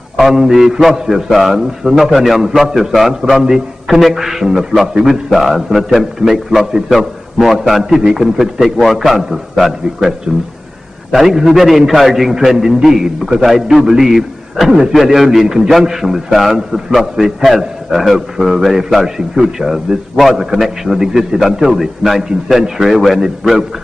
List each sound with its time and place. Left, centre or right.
0.2 s a man's voice: centre
3.3 s a man's voice: centre
9.9 s a man's voice: centre